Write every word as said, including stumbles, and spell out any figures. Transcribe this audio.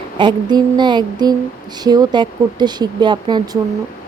একদিন না একদিন সেও ত্যাগ করতে শিখবে আপনার জন্য।